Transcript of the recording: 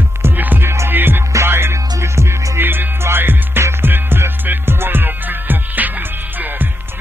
Twist it, hit it, light it, twist it, hit it, light it, that's that, that's that. Grab me a swisher.